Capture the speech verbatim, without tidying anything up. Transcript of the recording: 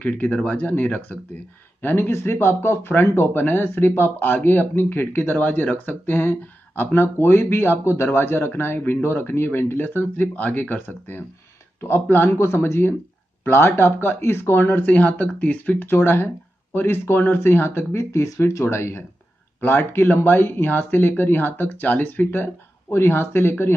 खिड़की दरवाज़ा नहीं रख सकते। यानी कि सिर्फ आपका फ्रंट ओपन है, सिर्फ आप आगे अपनी खिड़की दरवाजे रख सकते हैं। अपना कोई भी आपको दरवाज़ा रखना है, विंडो रखनी है, वेंटिलेशन सिर्फ आगे कर सकते हैं। तो अब प्लान को समझिए। प्लाट आपका इस कॉर्नर से यहाँ तक तीस फीट चौड़ा है और इस कॉर्नर से यहाँ तक भी तीस फीट चौड़ाई है। प्लाट की लंबाई यहाँ से लेकर यहाँ तक चालीस फीट है और यहाँ से लेकर।